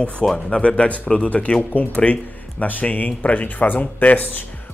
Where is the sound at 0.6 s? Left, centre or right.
Left.